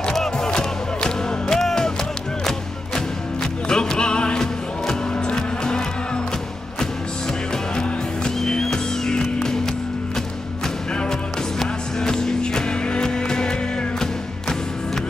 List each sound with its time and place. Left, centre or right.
0.0 s music: centre
3.6 s music: centre
7.7 s music: centre
11.6 s music: centre